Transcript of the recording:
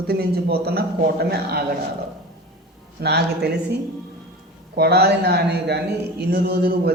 మించిపోతున్న కూటమి ఆగడాలు. నాకు తెలిసి కొడాలి నాని కానీ ఇన్ని రోజులు.